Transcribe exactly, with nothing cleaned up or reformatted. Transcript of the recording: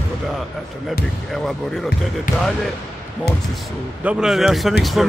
Tako da, eto, ne bih elaborirao te detalje, momci su... Dobro, uzeli, ja sam ih spomenuo.